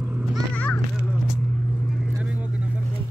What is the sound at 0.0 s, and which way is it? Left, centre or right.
Children playing, centre.